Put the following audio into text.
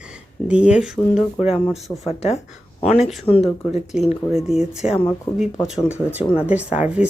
দিয়ে সুন্দর করে আমার সোফাটা অনেক সুন্দর করে ক্লিন করে দিয়েছে। আমার খুবই পছন্দ হয়েছে ওনাদের সার্ভিস।